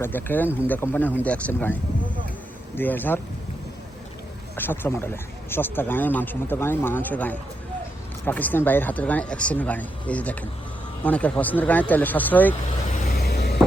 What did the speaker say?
দেখেন Honda company Honda accent গাড়ি, 2017 মডেলের, সস্তা গাড়ি, মানসম্মত গাড়ি, মানানসই গাড়ি, পাকিস্তান বাইরের হাতের গাড়ি, অ্যাকসেন্ট গাড়ি। এই যে দেখেন, অনেকের পছন্দের গাড়ি, তাহলে সাশ্রয়িক।